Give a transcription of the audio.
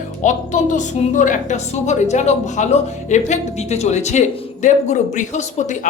অত্যন্ত সুন্দর একটা শুভ রেজাল্ট ও ভালো এফেক্ট দিতে চলেছে। দেবগুরু বৃহস্পতি।